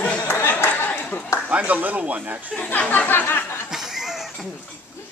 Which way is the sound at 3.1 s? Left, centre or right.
Left.